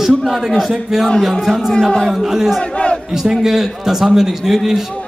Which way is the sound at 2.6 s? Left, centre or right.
Left.